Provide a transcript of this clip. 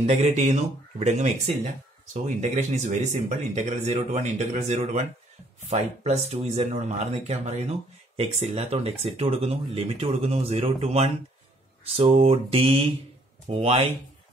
Integrate ചെയ്യുന്നു. ഇവിടെ എങ്ങും എക്സ് ഇല്ല. So integration is very simple. Integral 0 to 1, integral 0 to 1, 5 plus 2 ഇസഡിനോട് മാറി നിൽക്കാൻ പറയുന്നു. എക്സ് ഇല്ലാത്തതുകൊണ്ട് എക്സ് ഇട്ട് കൊടുക്കുന്നു, ലിമിറ്റ് കൊടുക്കുന്നു 0 to 1. So dy.